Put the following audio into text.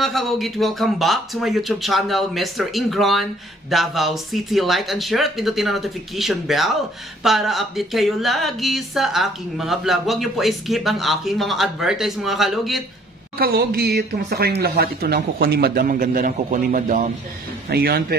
Mga kalugit, welcome back to my YouTube channel, Mr. Ingrown, Davao City. Like and share at pindutin ang notification bell para update kayo lagi sa aking mga vlog. Huwag niyo po skip ang aking mga advertise, mga kalugit. Kalugit, kumusta kayong lahat? Ito na ang kuko ni Madam. Ang ganda ng kuko ni Madam. Ayun,